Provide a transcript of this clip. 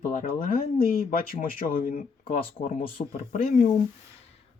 Гіпоалергенний, бачимо, з чого він, клас корму супер преміум.